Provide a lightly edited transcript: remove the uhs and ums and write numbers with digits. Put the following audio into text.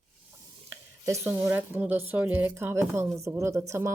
Ve son olarak bunu da söyleyerek kahve falınızı burada tamam.